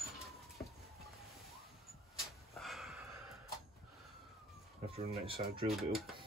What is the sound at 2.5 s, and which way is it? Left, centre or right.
Gasp, centre.